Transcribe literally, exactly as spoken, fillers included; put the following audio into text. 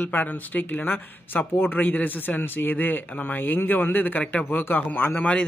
Pattern stick இல்லைனா support இது resistance எது, நம்ம எங்கே வந்து இது கரெக்டாக ஒர்க் ஆகும், அந்த மாதிரி.